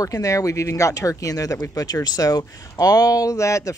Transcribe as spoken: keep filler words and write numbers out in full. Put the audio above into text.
In there. We've even got turkey in there that we've butchered. So all that, the